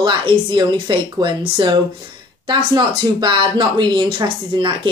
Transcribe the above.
That is the only fake one, so that's not too bad. Not really interested in that game.